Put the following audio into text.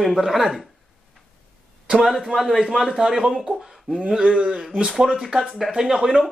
እምበር ንሕና ድዩ? ትማሊ ትማሊ ናይ ትማሊ ታሪኾም እኮ ምስ ፖለቲካ ፅግዕተኛ ኮይኖም።